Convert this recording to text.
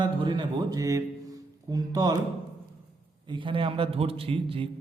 ধরে নেব যে কুন্তল, এখানে আমরা ধরছি যে।